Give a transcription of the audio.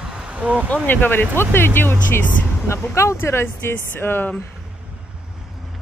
Он мне говорит: вот ты иди учись на бухгалтера здесь.